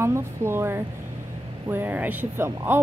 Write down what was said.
On the floor where I should film all